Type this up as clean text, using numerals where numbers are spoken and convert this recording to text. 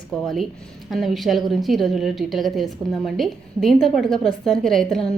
చేసుకోవాలి అన్న విషయాల గురించి ఈరోజు వీడియో డీటెయిల్గా తెలుసుకుందామండి. దీంతో పాటుగా ప్రస్తుతానికి రైతులను